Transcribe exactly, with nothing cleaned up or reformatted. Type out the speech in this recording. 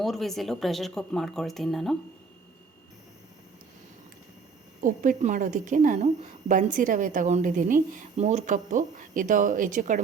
ಮೂರು whistle pressure cook ಮಾಡ್ಕೊಳ್ತೀನಿ ನಾನು. ಉಪ್ಪಿಟ್ಟು ಮಾಡೋದಕ್ಕೆ ನಾನು ಬನ್ಸಿ ರವೆ ತಗೊಂಡಿದ್ದೀನಿ, ಮೂರು ಕಪ್ಪು. ಇದು ಹೆಚ್ಚು ಕಡಿಮೆ.